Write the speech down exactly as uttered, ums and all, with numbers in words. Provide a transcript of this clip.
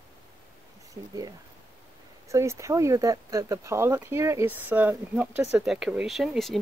You see there. So it's tell you that the, the pollard here is uh, not just a decoration, it's